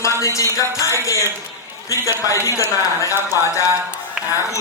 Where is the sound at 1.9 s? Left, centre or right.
Left.